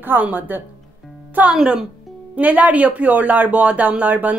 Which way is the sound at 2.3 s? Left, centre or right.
Right.